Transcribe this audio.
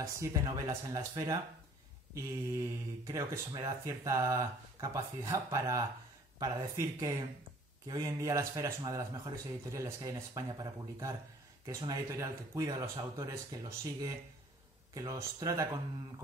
Siete novelas en La Esfera y creo que eso me da cierta capacidad para decir que hoy en día La Esfera es una de las mejores editoriales que hay en España para publicar, que es una editorial que cuida a los autores, que los sigue, que los trata con